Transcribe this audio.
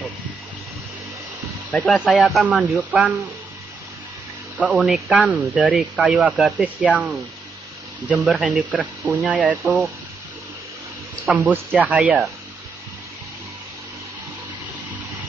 Baiklah, saya akan menunjukkan keunikan dari kayu agatis yang Jember Handicraft punya, yaitu tembus cahaya.